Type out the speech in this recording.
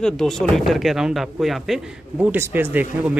तो 200 लीटर के अराउंड आपको यहाँ पे बूट स्पेस देखने को मिल।